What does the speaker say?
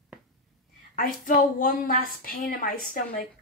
I felt one last pain in my stomach.